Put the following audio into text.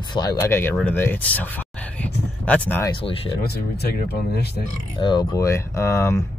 Fly. I gotta get rid of it. It's so fucking heavy. That's nice. Holy shit. Once we take it up on the interstate. Oh boy.